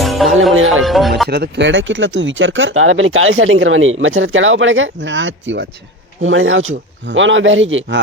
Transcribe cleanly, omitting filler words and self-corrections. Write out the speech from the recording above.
માલને મળીને આવે. મચ્છરા તો કેડા કેટલા, તું વિચાર કર. તારે પેલી કાળી સેટિંગ કરવાની, મચ્છર કેળાવવો પડે કે? સાચી વાત છે. હું મળીને આવું છું. ઓનો બેરી છે. હા.